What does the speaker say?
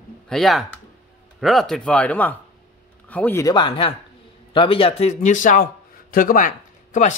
Thấy chưa? Rất là tuyệt vời đúng không? Không có gì để bàn ha. Rồi bây giờ thì như sau. Thưa các bạn, các bạn.